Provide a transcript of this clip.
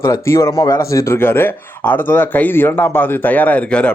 தீவிரமாக வேலை செஞ்சுட்டு இருக்காரு. அடுத்ததாக கைதி இரண்டாம் பாகத்துக்கு தயாராக இருக்காரு.